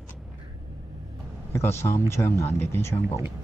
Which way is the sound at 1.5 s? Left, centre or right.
Left.